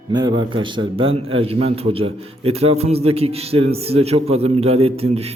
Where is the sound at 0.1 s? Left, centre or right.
Centre.